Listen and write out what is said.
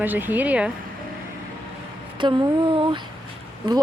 Межигір'я. Тому.